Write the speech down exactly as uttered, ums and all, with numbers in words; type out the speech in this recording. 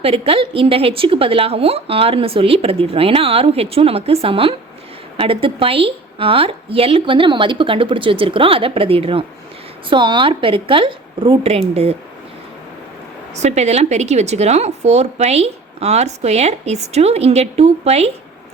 பெருக்கல் இந்த ஹெச்சுக்கு பதிலாகவும் ஆர்னு சொல்லி பிரதிடுறோம். ஏன்னா ஆரும் ஹெச்சும் நமக்கு சமம். அடுத்து பை ஆர், எல்லுக்கு வந்து நம்ம மதிப்பு கண்டுபிடிச்சி வச்சுருக்கிறோம், அதை பிரதிடுறோம். ஸோ ஆர் பெருக்கல் ரூட் ரெண்டு. ஸோ இப்போ இதெல்லாம் பெருக்கி வச்சுக்கிறோம். Four pi r square is to இங்கே டூ பை.